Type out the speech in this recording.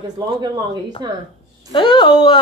It's longer and longer each time. Ew.